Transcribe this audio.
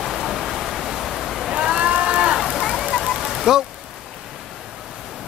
Go.